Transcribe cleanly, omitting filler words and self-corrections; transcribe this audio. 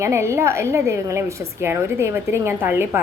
ഞാൻ എല്ലാ ദൈവങ്ങളെയും വിശ്വസിക്കുകയാണ്. ഒരു ദൈവത്തിനെയും ഞാൻ തള്ളി.